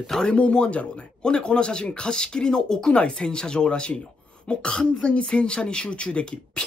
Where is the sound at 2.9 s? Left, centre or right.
Left.